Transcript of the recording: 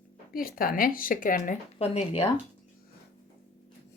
Bir tane şekerli vanilya.